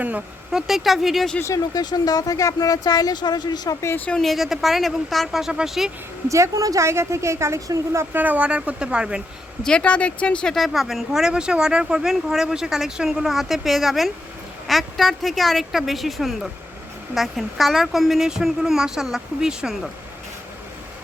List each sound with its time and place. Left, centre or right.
0.5 s speech: centre
1.5 s speech: left
4.1 s speech: centre
6.2 s a woman's voice: right
6.8 s a woman's voice: right
8.1 s speech: right
9.6 s speech: centre
10.5 s speech: centre